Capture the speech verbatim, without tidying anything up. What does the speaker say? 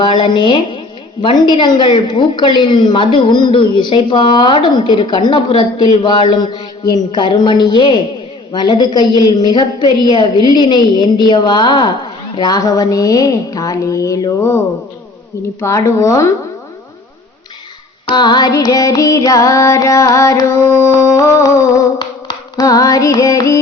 வாளனே, வண்டினங்கள் பூக்களின் மது உண்டு இசைபாடும் திரு கண்ணபுரத்தில் வாழும் என் கருமணியே, வலது கையில் மிகப்பெரிய வில்லினை ஏந்தியவா ராகவனே தாலேலோ. இனி பாடுவோம். ஆரிரரிராரோ ஆரிரரி.